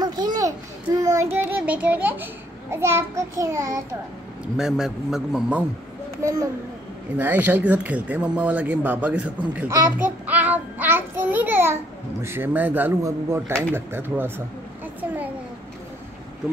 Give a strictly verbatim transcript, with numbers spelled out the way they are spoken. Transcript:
खेले मोटे बेटे और आपका खेलने वाला तो मैं मैं मैं को मम्मा हूँ। मैं मम्मा। इनाया शाही के साथ खेलते हैं मम्मा वाला गेम, बाबा के साथ कौन खेलता है? आपके आप आपसे नहीं डरा। मुझे मैं डालूंगा, अभी बहुत टाइम लगता है थोड़ा सा। अच्छा मैं।